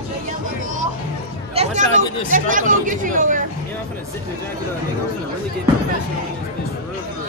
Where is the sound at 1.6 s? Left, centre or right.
Centre.